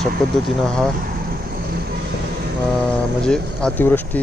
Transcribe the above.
अशा पद्धतीनं हा म्हणजे अतिवृष्टी.